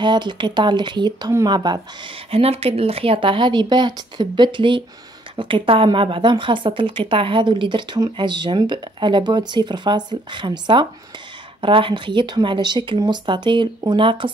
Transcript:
هاد القطع اللي خيطتهم مع بعض. هنا الخياطة هذه باه تثبت لي القطع مع بعضهم، خاصة القطع هذو اللي درتهم على الجنب على بعد 0.5، راح نخيطهم على شكل مستطيل وناقص.